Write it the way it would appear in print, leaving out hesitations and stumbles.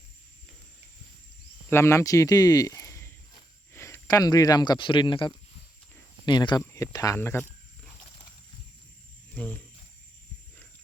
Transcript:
ลำน้ำชีที่ กั้นบุรีรัมย์กับสุรินทร์นะครับ นี่นะครับ เห็ดฐานนะครับ นี่